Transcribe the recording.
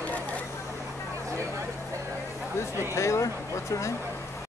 Elizabeth Taylor? What's her name?